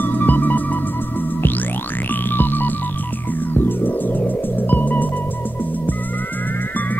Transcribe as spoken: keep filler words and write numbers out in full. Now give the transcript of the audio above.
(no speech)